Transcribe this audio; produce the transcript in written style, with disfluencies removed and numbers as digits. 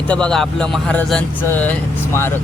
इथं बघा आपलं महाराजांचं स्मारक.